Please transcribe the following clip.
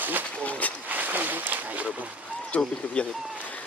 អូចូលពីវា។